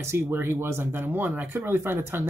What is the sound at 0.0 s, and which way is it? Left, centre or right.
Speech, right.